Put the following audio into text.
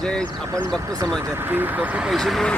जे आपण बघतो समाजात की लोक पैसे मिळवून.